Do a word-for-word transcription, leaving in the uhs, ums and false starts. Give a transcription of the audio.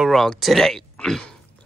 Wrong today.